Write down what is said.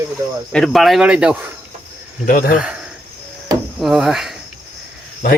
একটু বাড়াই বাড়াই দাও। দাও ধরো। ও। ভাই।